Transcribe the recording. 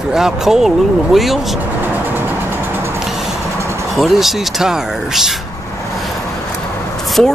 Alcoa aluminum wheels. What is these tires?